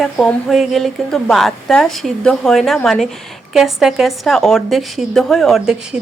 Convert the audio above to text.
কম হয়ে গেলে কিন্তু ভাতটা সিদ্ধ হয় না, মানে ক্যাঁচটা ক্যাঁচটা অর্ধেক সিদ্ধ হয় অর্ধেক সিদ্ধ।